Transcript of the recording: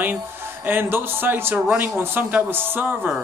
And those sites are running on some type of server.